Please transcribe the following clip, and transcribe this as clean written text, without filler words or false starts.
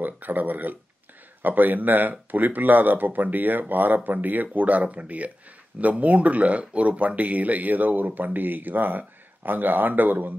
கடவர்கள். அப்ப என்ன, புளிப்பில்லாத அப்ப பண்டிகை, வார பண்டிகை, கூடார பண்டிகை, இந்த மூன்றுல ஒரு பண்டிகையில ஏதோ ஒரு பண்டிகைக்கு தான் அங்க ஆண்டவர் வந்து.